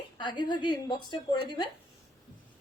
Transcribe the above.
আগে ভাগে ইনবক্সটা করে দিবেন।